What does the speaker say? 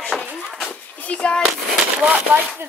If you guys like the